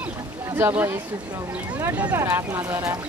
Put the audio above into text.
जब येशू प्रभु पवित्र आत्माद्वारा।